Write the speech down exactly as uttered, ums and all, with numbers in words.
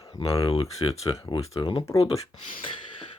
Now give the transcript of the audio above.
На O L X я це виставив на продаж.